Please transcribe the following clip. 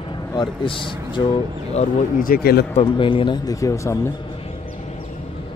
और वो EJ Kellett pavilion है, देखिए वो सामने।